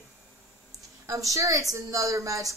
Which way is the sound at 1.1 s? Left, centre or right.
Right.